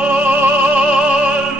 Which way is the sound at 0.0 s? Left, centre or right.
Right.